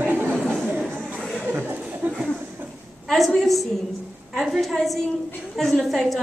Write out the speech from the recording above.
As we have seen, advertising has an effect